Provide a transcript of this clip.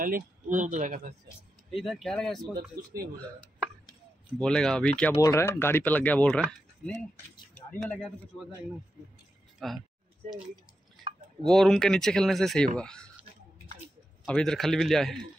उधर उधर जाएगा। इधर क्या लगा इसको? उधर कुछ नहीं बोलेगा। बोलेगा अभी क्या बोल रहा है, गाड़ी पे लग गया बोल रहा है। नहीं, गाड़ी में लग गया तो कुछ हो जाएगा ना। हाँ। वो रूम के नीचे खेलने से सही होगा। अभी इधर खाली भी लिया है।